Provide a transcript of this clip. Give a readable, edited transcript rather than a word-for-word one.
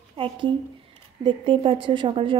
একই দেখতেই পাচ্ছ সকাল।